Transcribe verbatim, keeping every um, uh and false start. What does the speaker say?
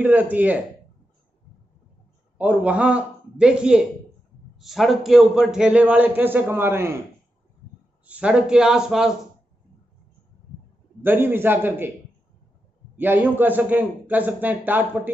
रहती है। और वहाँ देखिए सड़क के ऊपर ठेले वाले कैसे कमा रहे हैं। सड़क के आसपास दरी बिछा करके, या यूं कह सकें कह सकते हैं टाट पट्टी।